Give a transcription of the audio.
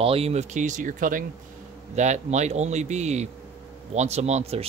Volume of keys that you're cutting, that might only be once a month or